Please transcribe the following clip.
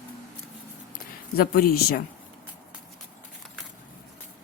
Запоріжжя.